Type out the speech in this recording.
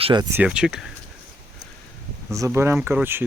Ще отсевчик. Заберемо, короче.